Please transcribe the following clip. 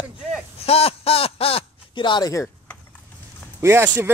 Dick. Get out of here. We asked you.